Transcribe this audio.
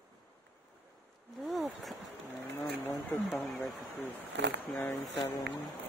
Look. My mom want to come, but she's now in salon.